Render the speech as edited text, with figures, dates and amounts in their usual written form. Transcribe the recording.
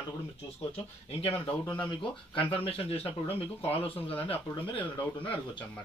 కూడా మీరు చూసుకోవచ్చు. ఇంకేమైనా డౌట్ ఉన్నా మీకు కన్ఫర్మేషన్ చేసినప్పుడు కూడా మీకు కాల్ వస్తుంది కదండి, అప్పుడు కూడా మీరు ఏమైనా డౌట్ ఉన్నా అడగవచ్చు అనమాట.